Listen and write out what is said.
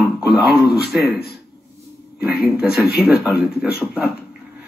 Con el ahorro de ustedes. Y la gente hace filas para retirar su plata.